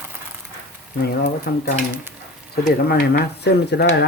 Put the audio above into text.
นี่เราก็ทำการ เสด็จน้ำมันเห็นไหมเส้นมันจะได้แล้ว